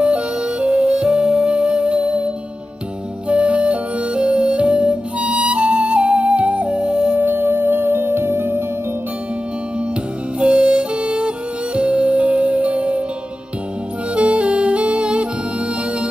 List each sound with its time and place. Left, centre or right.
0.0 s music: centre
7.2 s music: right
10.4 s music: centre
14.1 s music: right